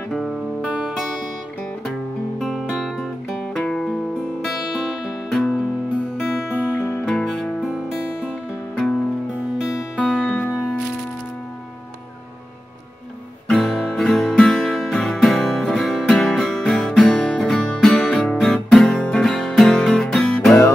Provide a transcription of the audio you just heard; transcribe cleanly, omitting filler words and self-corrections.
Well,